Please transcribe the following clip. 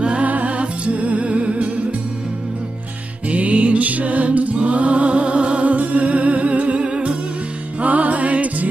Laughter, ancient mother, I.